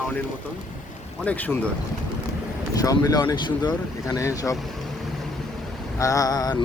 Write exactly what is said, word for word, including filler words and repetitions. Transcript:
ছাউনির মতন, অনেক সুন্দর, সব মিলে অনেক সুন্দর। এখানে সব।